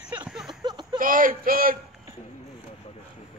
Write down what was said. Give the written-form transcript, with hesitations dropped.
Time, time.